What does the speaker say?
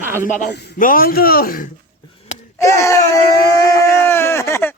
Ne oldu?